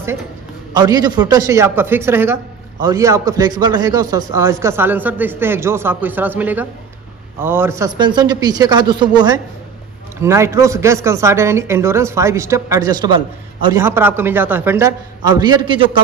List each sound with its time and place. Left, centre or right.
0.7 s speech: centre